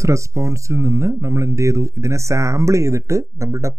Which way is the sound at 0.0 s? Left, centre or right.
Right.